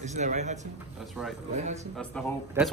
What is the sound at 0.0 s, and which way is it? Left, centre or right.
Speech, right.